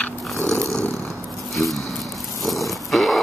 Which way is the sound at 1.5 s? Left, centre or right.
Centre.